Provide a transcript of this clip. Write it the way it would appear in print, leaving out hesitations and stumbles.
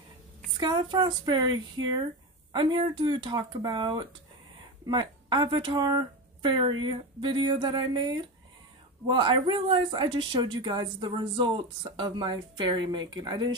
Skyfrost Fairy here. I'm here to talk about my Avatar Fairy video that I made. Well, I realized I just showed you guys the results of my fairy making. I didn't